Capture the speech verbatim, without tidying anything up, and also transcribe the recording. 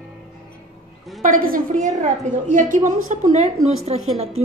Para que se enfríe rápido. Y aquí vamos a poner nuestra gelatina.